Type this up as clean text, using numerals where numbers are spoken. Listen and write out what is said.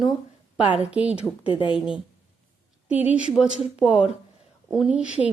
পার্কেই ঢুকতে দেয়নি। 30 বছর পর উনি সেই।